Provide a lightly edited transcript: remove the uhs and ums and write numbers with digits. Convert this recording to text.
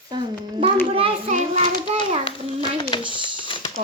Ben buraya sayıları da yazdım. Mayış.